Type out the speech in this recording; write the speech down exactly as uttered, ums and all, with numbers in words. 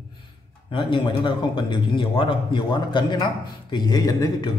Đó, nhưng mà chúng ta không cần điều chỉnh nhiều quá đâu, nhiều quá nó cấn cái nắp thì dễ dẫn đến cái trường.